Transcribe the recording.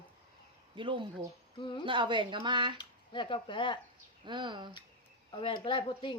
อยู่ลุ่มพู้น น้อยเอาแหวนก็มา แล้วก็แกะ เออ เอาแหวนไปไล่โพดติ้ง